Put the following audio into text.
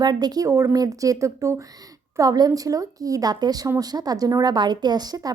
এবার দেখি ওর মেয়ের যেহেতু একটু প্রবলেম ছিল কি দাঁতের সমস্যা, তার জন্য ওরা বাড়িতে আসছে।